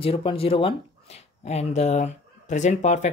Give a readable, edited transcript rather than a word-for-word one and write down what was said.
0.01 and the present power factor.